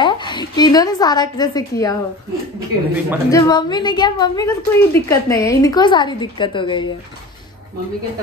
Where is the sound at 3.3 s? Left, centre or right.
Centre.